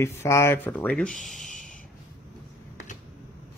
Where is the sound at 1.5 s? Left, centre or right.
Left.